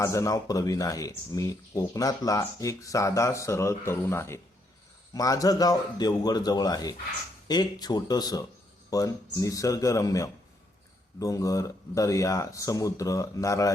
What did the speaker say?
माझं नाव प्रवीण आहे. मी कोकणातला एक साधा सरळ तरुण आहे. माझं गाव देवगडजवळ आहे. एक छोटंसं पण निसर्गरम्य डोंगर, दर्या, समुद्र, नारळाची.